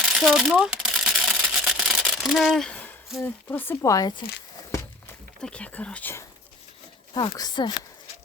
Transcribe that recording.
Все одно не просипається. Таке, коротше. Так, все.